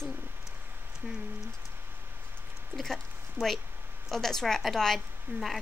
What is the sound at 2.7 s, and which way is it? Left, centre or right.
A woman's voice, centre.